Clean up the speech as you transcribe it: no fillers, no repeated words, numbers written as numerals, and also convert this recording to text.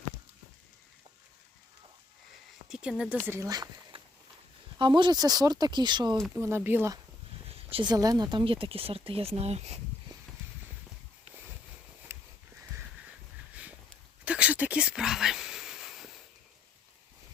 Тільки не дозріла. А може, це сорт такий, що вона біла чи зелена, там є такі сорти, я знаю. Так що такі справи.